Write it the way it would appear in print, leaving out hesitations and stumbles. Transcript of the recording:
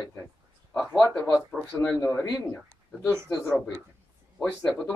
А хватить вас професіонального рівня для того, щоб це зробити. Ось все.